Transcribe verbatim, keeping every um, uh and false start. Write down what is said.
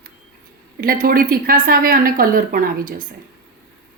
એટલે થોડી તીખાસ આવે અને કલર પણ આવી જશે.